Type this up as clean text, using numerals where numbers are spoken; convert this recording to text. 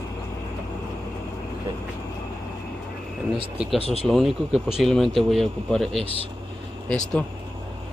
En este caso es lo único que posiblemente voy a ocupar es esto.